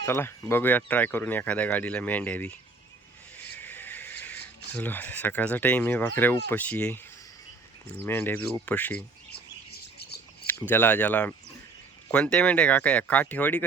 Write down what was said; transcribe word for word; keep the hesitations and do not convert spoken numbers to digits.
चला बघूया ट्राय करून एखाद्या गाडीला मेंढ्या बी. चलो, सकाळचा टाईम आहे, बकऱ्या उपाशी आहे, मेंढ्या बी उपाशी. ज्याला ज्याला कोणत्या मेंढ्या काका या? काठेवाडी.